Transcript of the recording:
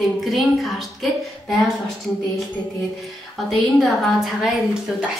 Green card гээд байгаль орчинд ээлтэй. Тэгээд одоо энд байгаа цагаан хэрэглүүд.